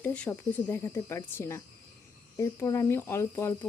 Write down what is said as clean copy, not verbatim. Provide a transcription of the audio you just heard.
সব কিছু দেখাতে পারছি না। এরপর আমি অল্প অল্প।